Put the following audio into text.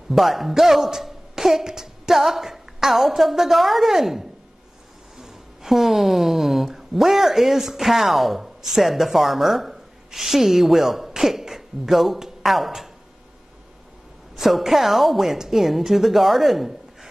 But Goat kicked Duck out of the garden. Where is Cow?" Said the farmer. "She will kick Goat out." So Cow went into the garden.